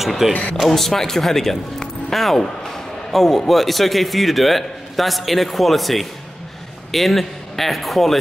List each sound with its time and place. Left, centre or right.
0.0 s speech: centre
0.3 s speech: left
0.6 s speech: centre